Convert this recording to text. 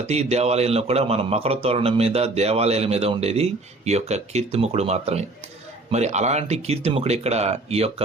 ప్రతి దేవాలయంలో కూడా మన మకర తోరణం మీద, దేవాలయాల మీద ఉండేది ఈ యొక్క కీర్తిముఖుడు మాత్రమే. మరి అలాంటి కీర్తిముఖుడు ఇక్కడ ఈ యొక్క